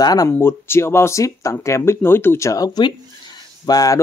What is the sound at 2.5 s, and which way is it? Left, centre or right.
Speech, left.